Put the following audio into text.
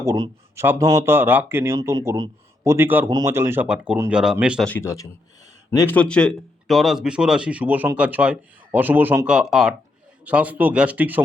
করুন। সাবধানতা, রাগকে নিয়ন্ত্রণ করুন। প্রতিকার, হনুমান চালিসা পাঠ করুন যারা মেষ রাশিতে আছেন। নেক্সট হচ্ছে টরাস, বৃষ রাশি, শুভ সংখ্যা 6, অশুভ সংখ্যা 8। স্বাস্থ্য, গ্যাস্ট্রিক।